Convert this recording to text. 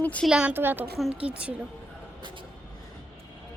ছিল না তো এতক্ষণ কি ছিল?